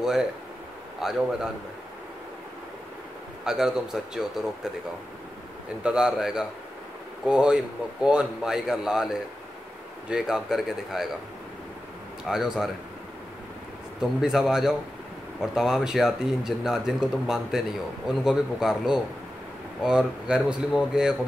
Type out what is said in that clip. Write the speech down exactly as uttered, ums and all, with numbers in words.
वो है, आ जाओ मैदान में, अगर तुम सच्चे हो तो रोक के दिखाओ। इंतज़ार रहेगा, कोई कौन माई का लाल है जो ये काम करके दिखाएगा। आ जाओ सारे, तुम भी सब आ जाओ, और तमाम शयातीन जिन्नात जिनको तुम मानते नहीं हो उनको भी पुकार लो, और गैर मुस्लिमों के।